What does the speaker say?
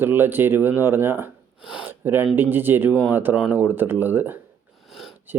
ചെരുവ് എന്ന് പറഞ്ഞാൽ 2 ഇഞ്ച് ചെരുവ് മാത്രമാണ് കൊടുത്തിട്ടുള്ളത്.